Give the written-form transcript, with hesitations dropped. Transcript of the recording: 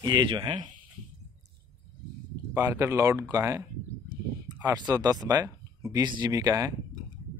ये जो है पार्कर लॉर्ड का है, 810 बाय 20 GB का है।